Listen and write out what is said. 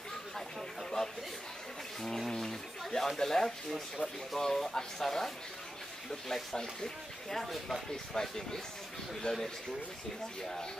Above the hill. Yeah, on the left is what we call Aksara, look like Sanskrit. We still practice writing this. We learn at school since we are